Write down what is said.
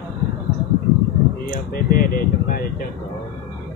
Ib ob peb tej de cov qaj coj saud.